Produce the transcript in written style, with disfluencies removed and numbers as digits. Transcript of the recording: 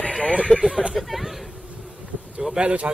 做個 back 都撐。